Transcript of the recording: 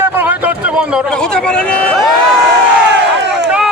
প্রভাবিত হচ্ছে বন্ধ হতে পারে না।